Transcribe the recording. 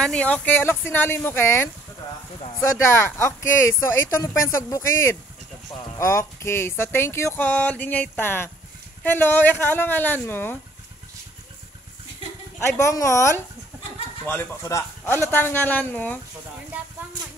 Ani, okay, alok sinali mo, Ken? Soda. Okay, so ito mo pen sa bukid. Okay, so thank you, call. Dinyay ta. Hello, eka, alo ngalan mo? Ay, Bongol? Sumali pa, soda. Alo tan ngalan mo? Soda.